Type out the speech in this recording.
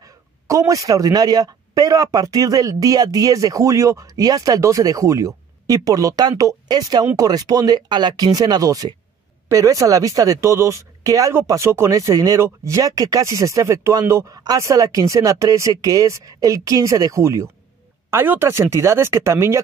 como extraordinaria, pero a partir del día 10 de julio y hasta el 12 de julio. Y por lo tanto, este aún corresponde a la quincena 12. Pero es a la vista de todos que algo pasó con este dinero, ya que casi se está efectuando hasta la quincena 13, que es el 15 de julio. Hay otras entidades que también ya